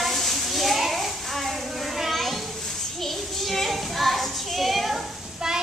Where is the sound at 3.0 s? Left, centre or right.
Centre.